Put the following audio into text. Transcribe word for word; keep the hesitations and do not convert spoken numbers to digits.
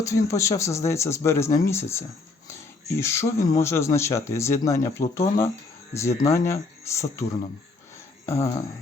От він почався, здається, з березня місяця. І що він може означати? З'єднання Плутона, з'єднання з Сатурном.